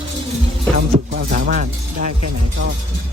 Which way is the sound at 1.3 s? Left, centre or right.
Right.